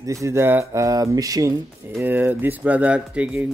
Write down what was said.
This is the machine. This brother taking.